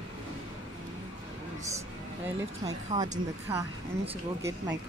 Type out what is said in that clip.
But I left my card in the car. I need to go get my